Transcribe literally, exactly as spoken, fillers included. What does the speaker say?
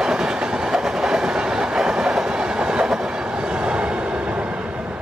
(no speech)